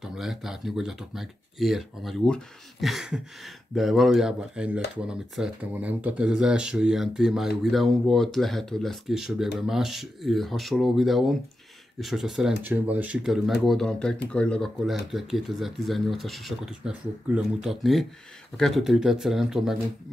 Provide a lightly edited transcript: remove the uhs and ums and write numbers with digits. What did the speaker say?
Le, tehát nyugodjatok meg, ér a nagy úr. De valójában ennyi lett volna, amit szerettem volna mutatni. Ez az első ilyen témájú videóm volt, lehet, hogy lesz későbbiekben más hasonló videóm, és hogyha szerencsém van és sikerül megoldanom technikailag, akkor lehet, hogy 2018-as sisakot is meg fogok külön mutatni. A kettőt együtt egyszerre nem tudom.